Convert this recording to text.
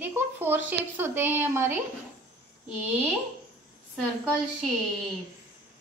देखो, four shapes होते हैं हमारे। ये सर्कल शेप।